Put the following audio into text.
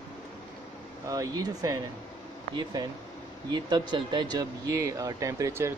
ये जो फ़ैन है, ये फ़ैन ये तब चलता है जब ये टेम्परेचर।